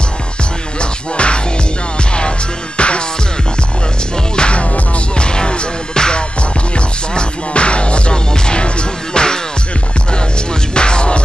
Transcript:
That's right, fool. Sky high, feeling fine in this west sunshine. I'm all about my chips, I ain't lying. I got my feet to the floor in the fast lane.